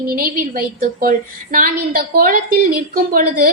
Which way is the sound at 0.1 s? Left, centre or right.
Right.